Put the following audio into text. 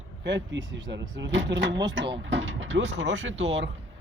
5 тисяч зараз з редукторним мостом. Плюс хороший торг.